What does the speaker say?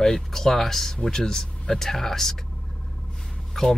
Right? Class, which is a task. Call